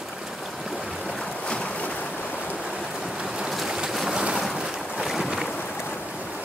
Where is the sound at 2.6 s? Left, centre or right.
Centre.